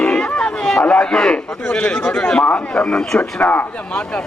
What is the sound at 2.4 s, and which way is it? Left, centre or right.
Speech, left.